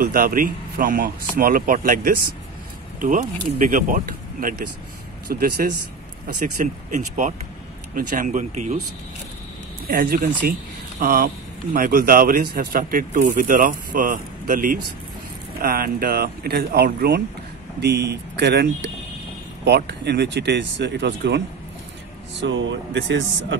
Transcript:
Guldavari from a smaller pot like this to a bigger pot like this. So this is a 6-inch pot which I am going to use. As you can see, my Guldawaris have started to wither off the leaves, and it has outgrown the current pot in which it was grown. So this is a